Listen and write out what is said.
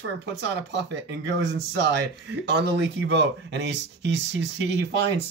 Puts on a puppet and goes inside on the leaky boat, and he finds